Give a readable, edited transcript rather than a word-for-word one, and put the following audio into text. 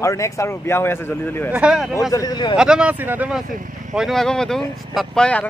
আৰু নেক্সট আৰু বিয়া হৈ আছে, জল্দি জল্দি হৈ আছে। বহুত জল্দি জল্দি হৈ আছে। Édémasin, édémasin. Oinu agom édung, tatpai.